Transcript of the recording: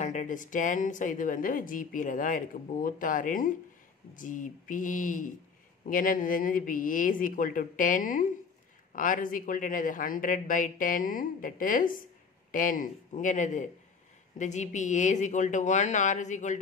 100 is 10. So இது வந்து ஜிபியில் தான் இருக்குது. Both are in GP. இங்கே என்ன GP? A is equal to 10, R is equal to என்னது? 100 by 10, that is 10. இங்கே என்னது இந்த GP? A is equal to 1, R is equal to